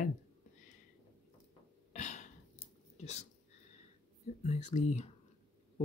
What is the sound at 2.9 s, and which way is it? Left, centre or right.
Speech, left.